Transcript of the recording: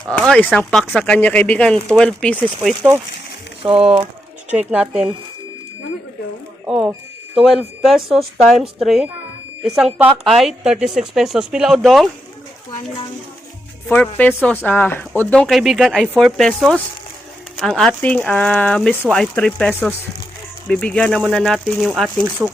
Oh, isang pack sa kanya, kaibigan. 12 pieces po ito. So, check natin. Oh, 12 pesos times 3. Isang pack ay 36 pesos. Pila udong? One lang. 4 pesos. Udong, kaibigan, ay 4 pesos. Ang ating miswa ay 3 pesos. Bibigyan na muna natin yung ating suka.